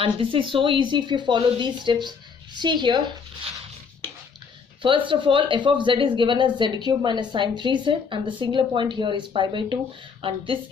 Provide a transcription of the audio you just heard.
And this is so easy if you follow these steps. See here. First of all, f of z is given as z cube minus sine 3z, and the singular point here is pi by 2, and this